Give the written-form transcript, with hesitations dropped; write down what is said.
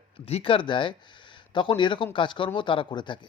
ধিক্কার দেয়, তখন এরকম কাজকর্ম তারা করে থাকে।